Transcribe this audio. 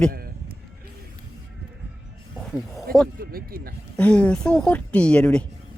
โอ้โหโคตร ไม่ถึงจุดไม่กินอ่ะ เออสู้โคตรดีอะดูดิ